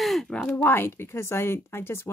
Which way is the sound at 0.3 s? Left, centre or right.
Centre.